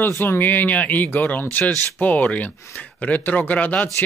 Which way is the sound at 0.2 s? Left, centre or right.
Left.